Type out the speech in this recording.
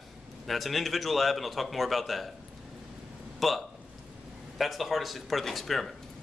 Now it's an individual lab, and I'll talk more about that. But that's the hardest part of the experiment.